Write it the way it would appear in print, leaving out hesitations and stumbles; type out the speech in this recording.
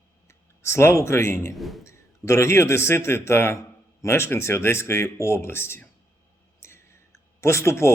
Слава Україні! Дорогі одесити та мешканці Одеської області! Поступово.